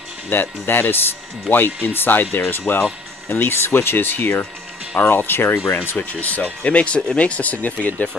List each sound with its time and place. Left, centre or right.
0.3 s speech: left
5.9 s speech: left